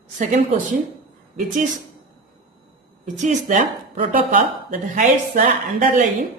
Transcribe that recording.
Second question, which is the protocol that hides the underlying